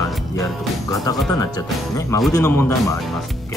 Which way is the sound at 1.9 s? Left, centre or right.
Centre.